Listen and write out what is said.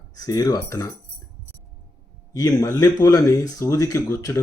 సేరు అత్తన. ఈ మల్లెపూలని సూదికి గుచ్చడం.